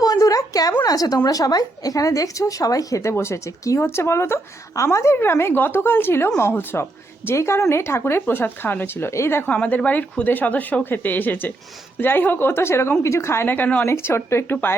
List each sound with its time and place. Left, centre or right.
0.0 s a woman's voice: left
3.8 s speech: left
5.1 s speech: left
9.5 s speech: left
13.8 s speech: left